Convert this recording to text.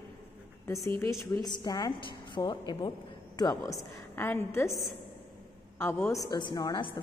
The sewage will stand for about 2 hours, and this hours is known as the